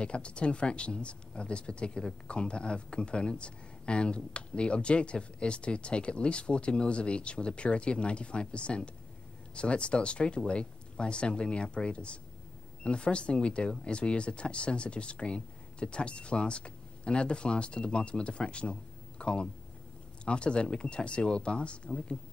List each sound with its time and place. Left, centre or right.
0.0 s speech: left